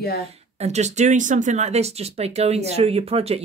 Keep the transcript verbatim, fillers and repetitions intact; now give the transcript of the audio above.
Yeah. And just doing something like this, just by going Yeah. through your project.